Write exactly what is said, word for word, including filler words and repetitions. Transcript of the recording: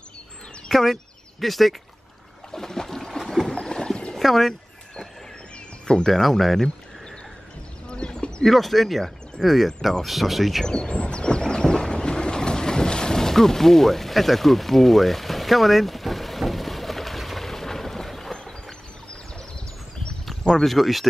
Come on in. Get stick. Come on in. Falling down hole now, him. You lost it, didn't you? Oh, you daft sausage. Good boy. That's a good boy. Come on in. One of us got your stick.